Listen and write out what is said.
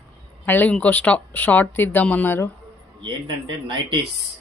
మళ్ళీ ఇంకో షార్ట్ తీద్దామన్నారు. ఏంటంటే నైటీస్.